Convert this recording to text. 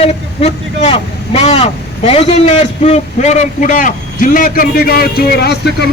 పూర్తిగా మా Bahujan lawyers forum కూడా జిల్లా కమిటీ కావచ్చు, రాష్ట్ర కమిటీ.